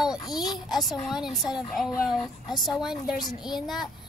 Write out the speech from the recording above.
Oleson instead of Olson. There's an E in that.